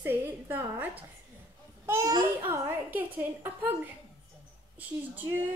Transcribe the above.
Say that we are getting a pug. She's due.